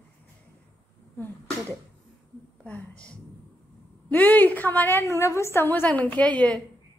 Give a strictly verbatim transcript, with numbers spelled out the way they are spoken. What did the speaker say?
होदो बास। नै खामानिया नोंना बुस्थुआ मोजां नंखाया इयो।